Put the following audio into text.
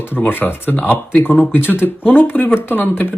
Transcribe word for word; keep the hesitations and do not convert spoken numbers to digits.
মাস আছেন, আপনি কোনো কিছুতে কোনো পরিবর্তন আনতে।